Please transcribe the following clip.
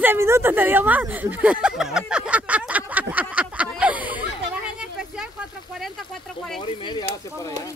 15 minutos te dio más. Te vas en especial 4:40, 4:45. Como hora y media hace para allá.